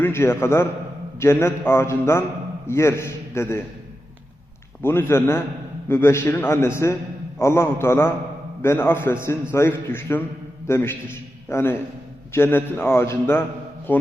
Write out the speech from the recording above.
Görünceye kadar cennet ağacından yer dedi. Bunun üzerine Mübeşşir'in annesi Allahu Teala beni affetsin, zayıf düştüm demiştir. Yani cennetin ağacında.